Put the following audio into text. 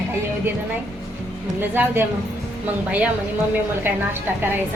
काही येऊ दिलं नाही. म्हणलं जाऊ द्या मग. मग भैया म्हणे, मम्मी, मला काय नाश्ता करायचा.